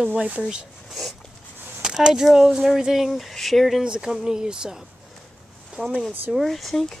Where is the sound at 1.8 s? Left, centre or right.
Centre.